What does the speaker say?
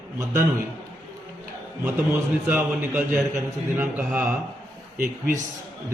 मतदान होईल. मतमोजणीचा व निकाल जाहीर करण्याचा दिनांक हा 21.